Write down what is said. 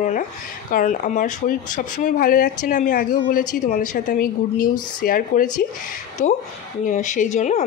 না, কারণ আমার শরীর সবসময় ভালো যাচ্ছে না। আমি আগেও বলেছি তোমাদের সাথে, আমি good news share করেছি, তো সেই জন্য।